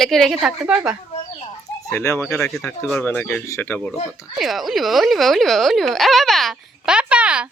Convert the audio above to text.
ছেলেকে রেখে থাকতে পারবা? ছেলে আমাকে রেখে থাকতে পারবে না সেটা বড় কথা। উলি বাবা, উলি বাবা, উলি বাবা, উলি বাবা, উলি বাবা, এ বাবা, পাপা।